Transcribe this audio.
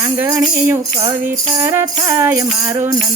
આંગણિયું પવિત્ર થાય, મારો નંદ.